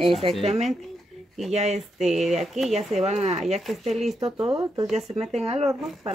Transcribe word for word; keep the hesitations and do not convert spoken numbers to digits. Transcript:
Exactamente. Y ya este, de aquí ya se van a, ya que esté listo todo, entonces ya se meten al horno para